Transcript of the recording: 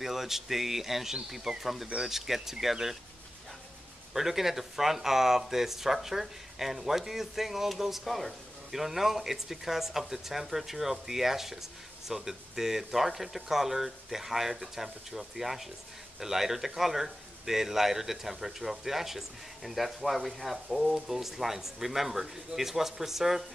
Village, the ancient people from the village get together. We're looking at the front of the structure, and why do you think all those colors? You don't know? It's because of the temperature of the ashes. So the darker the color, the higher the temperature of the ashes. The lighter the color, the lighter the temperature of the ashes. And that's why we have all those lines. Remember, this was preserved.